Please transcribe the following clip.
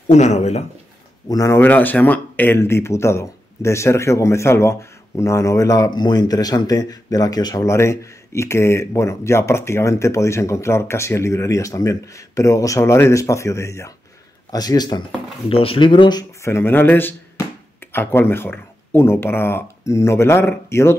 Una novela. Una novela que se llama El Diputado, de Sergio Gómez Alba, una novela muy interesante de la que os hablaré y que, bueno, ya prácticamente podéis encontrar casi en librerías también, pero os hablaré despacio de ella. Así están, dos libros fenomenales, ¿a cuál mejor? Uno para novelar y el otro